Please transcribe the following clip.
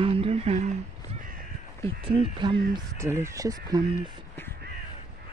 Round and round, eating plums, delicious plums.